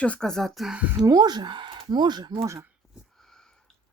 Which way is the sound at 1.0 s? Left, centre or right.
Right.